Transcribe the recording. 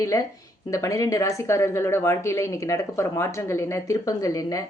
இந்த 12 ராசிக்காரர்களோட வாழ்க்கையில் இன்னைக்கு நடக்க போகிற மாற்றங்கள் என்ன, திருப்பங்கள் என்ன?